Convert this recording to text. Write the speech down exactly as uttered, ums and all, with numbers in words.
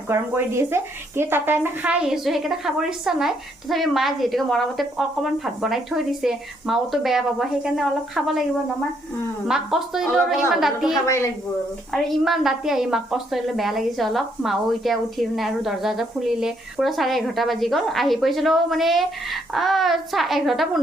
গৰম কৰি দি আছে, কিন্তু তাতে আমি খাই আহিছোঁ, সেইকাৰণে খাবৰ ইচ্ছা নাই। তথাপি মা যিহেতুকে মৰমতে অকণমান ভাত বনাই থৈ দিছে, মাওতো বেয়া পাব, সেইকাৰণে অলপ খাব লাগিব ন মা? মাক কষ্ট দিলোঁ আৰু ইমান ৰাতি খাবাই লাগিব আৰু। আৰু ইমান ৰাতি আহি মাক কষ্ট দিলে বেয়া লাগিছে অলপ। মাও এতিয়া উঠি পিনে আৰু দৰ্জা দৰ্জা খুলিলে, পূৰা চাৰে এঘাৰটা বাজি গ'ল। আহি পাইছিলোঁ মানে এঘাৰটা পোন্ধৰ।